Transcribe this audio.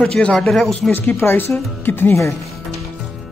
Purchase order है उसमें इसकी प्राइस कितनी है।